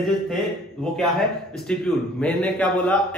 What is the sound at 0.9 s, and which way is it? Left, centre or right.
A man's voice, centre.